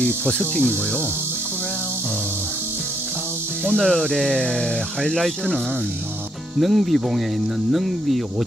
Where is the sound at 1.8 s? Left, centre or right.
Right.